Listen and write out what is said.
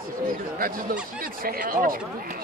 I just know she did something. Oh.